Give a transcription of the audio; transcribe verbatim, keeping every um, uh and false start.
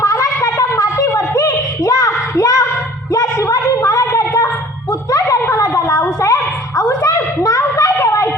महाराष्ट्राच्या मातीवरती या या या शिवाजी महाराजांचा पुत्र जन्माला झाला. आऊसाहेब, आऊसाहेब, नाव काय ठेवायचं?